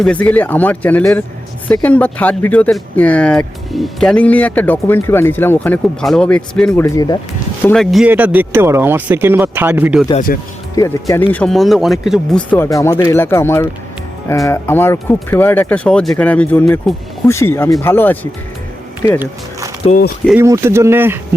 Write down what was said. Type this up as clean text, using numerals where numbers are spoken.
Basically আমার চ্যানেলের second বা থার্ড ভিডিওতে ক্যানিং নিয়ে একটা ডকুমেন্টারি বানিয়েছিলাম, ওখানে খুব ভালোভাবে এক্সপ্লেন করেছি এটা। তোমরা গিয়ে এটা দেখতে পারো, আমার সেকেন্ড বা থার্ড ভিডিওতে আছে, ঠিক আছে। ক্যানিং সম্বন্ধে অনেক কিছু বুঝতে পারবে। আমাদের এলাকা আমার খুব ফেভারিট একটা শহর, যেখানে আমি জন্মে খুব খুশি, আমি ভালো আছি, ঠিক আছে। তো এই মুহূর্তের জন্যে।